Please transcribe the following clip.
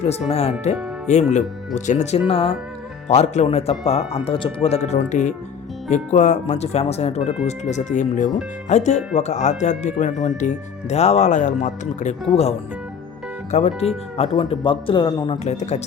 ప్లేస్లు ఉన్నాయంటే ఏం లేవు. చిన్న చిన్న పార్కులు ఉన్నాయి తప్ప అంతగా చెప్పుకోదగ్గటువంటి ఎక్కువ మంచి ఫేమస్ అయినటువంటి టూరిస్ట్ ప్లేస్ అయితే ఏం లేవు. అయితే ఒక ఆధ్యాత్మికమైనటువంటి దేవాలయాలు మాత్రం ఇక్కడ ఎక్కువగా ఉన్నాయి. కాబట్టి అటువంటి భక్తులు ఎవరైనా ఉన్నట్లయితే ఖచ్చితంగా.